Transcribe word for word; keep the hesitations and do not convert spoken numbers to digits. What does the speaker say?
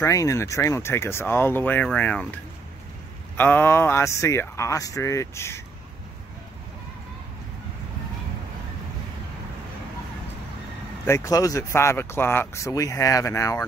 Train, and the train will take us all the way around. Oh, I see an ostrich. They close at five o'clock, so we have an hour.